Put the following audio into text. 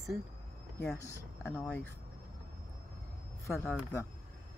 Yes, and I fell over.